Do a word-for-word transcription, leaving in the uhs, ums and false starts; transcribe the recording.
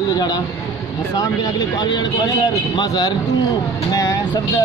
झाड़ा हसाम बिन अगले अगले झाड़े कौन है? मजर। तू मैं सफदर।